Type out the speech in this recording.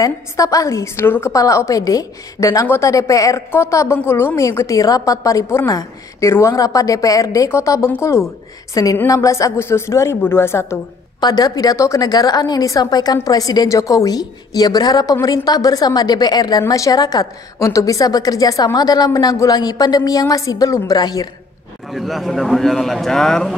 Staf ahli, seluruh kepala OPD, dan anggota DPR Kota Bengkulu mengikuti rapat paripurna di ruang rapat DPRD Kota Bengkulu, Senin 16 Agustus 2021. Pada pidato kenegaraan yang disampaikan Presiden Jokowi, ia berharap pemerintah bersama DPR dan masyarakat untuk bisa bekerja sama dalam menanggulangi pandemi yang masih belum berakhir. Alhamdulillah sudah berjalan lancar.